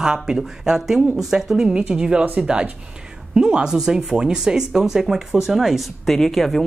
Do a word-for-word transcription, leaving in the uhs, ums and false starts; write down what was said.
Rápido, ela tem um certo limite de velocidade. No Asus Zenfone seis, eu não sei como é que funciona isso. Teria que haver um